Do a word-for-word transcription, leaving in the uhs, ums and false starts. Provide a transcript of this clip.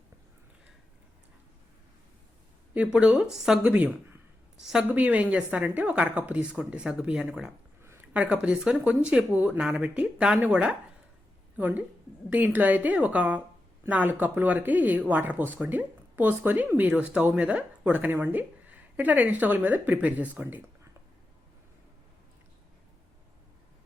ఇప్పుడు సగ్గుబియ్యం సగ్గుబియ్యం ఏం చేస్తారంటే ఒక అరకప్పు తీసుకోండి. సగ్గుబియ్యాన్ని కూడా అరకప్పు తీసుకొని కొంచెంసేపు నానబెట్టి దాన్ని కూడా ఇదిగోండి దీంట్లో అయితే ఒక నాలుగు కప్పుల వరకు వాటర్ పోసుకోండి. పోసుకొని మీరు స్టవ్ మీద ఉడకనివ్వండి. ఇట్లా రెండు స్టవ్ల మీద ప్రిపేర్ చేసుకోండి.